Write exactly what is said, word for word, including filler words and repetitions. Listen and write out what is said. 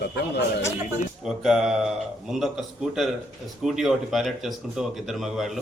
ఒక ముందు ఒక స్కూటర్ స్కూటీ ఒకటి పైలట్ చేసుకుంటూ ఒక ఇద్దరు మగవాళ్ళు.